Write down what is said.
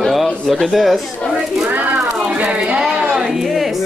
Well, look at this. Wow. Oh, yes.